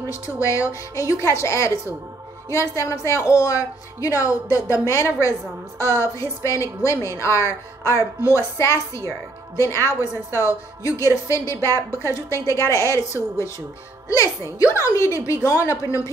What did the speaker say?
English too well, and you catch an attitude. You understand what I'm saying? Or, you know, the mannerisms of Hispanic women are more sassier than ours. And so you get offended by because you think they got an attitude with you. Listen, you don't need to be going up in them